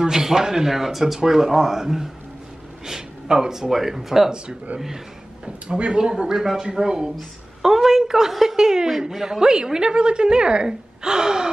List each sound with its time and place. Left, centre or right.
0.0 s a woman's voice: centre
5.4 s a woman's voice: right